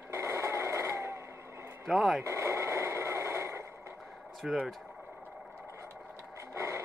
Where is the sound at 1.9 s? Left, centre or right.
Centre.